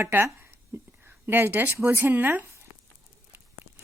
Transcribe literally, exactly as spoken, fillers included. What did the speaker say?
Dash dash বোঝেন না।